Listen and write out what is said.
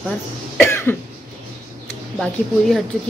पर बाकी पूरी हट चुकी।